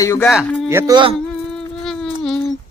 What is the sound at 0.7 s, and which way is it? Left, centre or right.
Speech, centre.